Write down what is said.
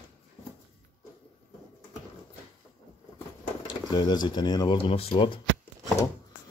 تلاقي لازق تاني هنا برضو نفس الوضع اهو.